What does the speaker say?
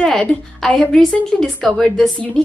I have recently discovered this unique